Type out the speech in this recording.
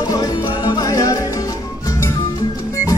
Voy para Mayarí.